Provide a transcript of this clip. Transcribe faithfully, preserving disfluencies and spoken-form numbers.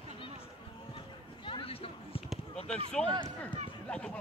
Quand elles sont.